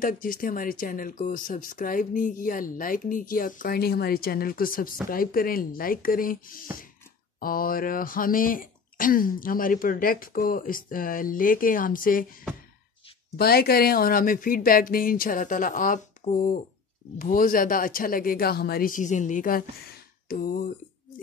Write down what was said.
तक जिसने हमारे चैनल को सब्सक्राइब नहीं किया, लाइक नहीं किया, काइंडली हमारे चैनल को सब्सक्राइब करें, लाइक करें और हमें हमारी प्रोडक्ट को लेके हमसे बाय करें और हमें फीडबैक दें। इंशाअल्लाह ताला आपको बहुत ज़्यादा अच्छा लगेगा हमारी चीज़ें लेकर। तो।